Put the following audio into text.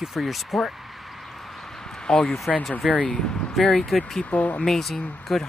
You for your support. All you friends are very, very good people, amazing, good.